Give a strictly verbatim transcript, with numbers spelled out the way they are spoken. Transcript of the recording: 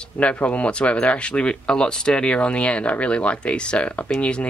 No problem whatsoever. They're actually a lot sturdier on the end. I really like these, so I've been using these.